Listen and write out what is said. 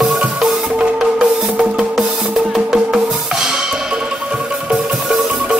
(no speech)